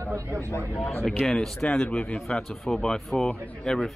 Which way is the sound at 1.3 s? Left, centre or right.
Centre.